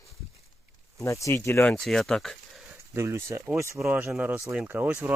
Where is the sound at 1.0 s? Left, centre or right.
Left.